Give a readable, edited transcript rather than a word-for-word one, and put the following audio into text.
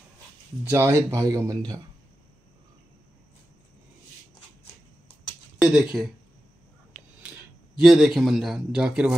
जाहिद भाई का मंझा। ये देखिए, ये देखिए मंझा जाकिर भाई।